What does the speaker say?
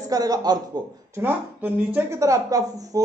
करेगा अर्थ को, ठीक ना। तो नीचे की तरफ आपका